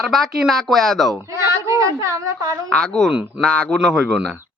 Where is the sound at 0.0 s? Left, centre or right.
Centre.